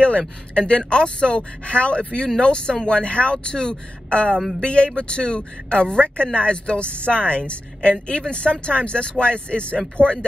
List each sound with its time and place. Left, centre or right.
0.6 s speech: left
10.0 s speech: right